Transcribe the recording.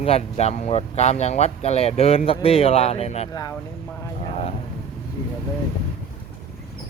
ก็ดำรถข้ามจังหวัดกันแหละเดินสักที่ก็ลาเลยนะ เรานี่มาอย่างเสียเลย